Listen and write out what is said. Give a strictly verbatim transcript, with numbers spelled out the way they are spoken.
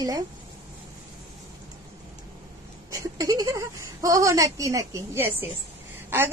दिलंय. हो हो नक्की नक्की, येस येस.